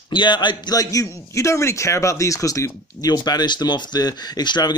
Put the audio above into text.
Yeah, I like you don't really care about these because you'll banish them off the Extravagance.